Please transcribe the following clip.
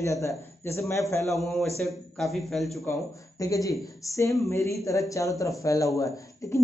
जाता है। जैसे मैं फैला हुआ हूँ, वैसे काफ़ी फैल चुका हूँ, ठीक है जी। सेम मेरी तरह चारों तरफ फैला हुआ है, लेकिन।